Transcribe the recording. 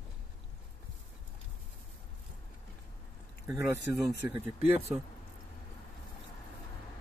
Как раз сезон всех этих перцев.